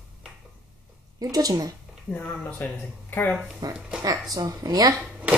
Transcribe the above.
You're judging me. No, I'm not saying anything. Carry on. Right, so in here.